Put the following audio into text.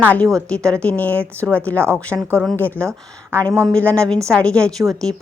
आली होती, तर तिने सुरुवातीला ऑप्शन करून घेतलं आणि मम्मीला नवीन साडी घ्यायची होती.